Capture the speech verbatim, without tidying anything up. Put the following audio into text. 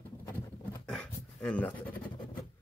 And nothing.